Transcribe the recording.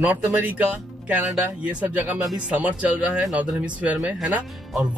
North America, Canada, ये सब जगह में अभी समर चल रहा है नॉर्दर्न हेमिस्फीयर में, है ना। और